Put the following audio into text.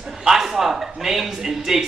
I saw names and dates.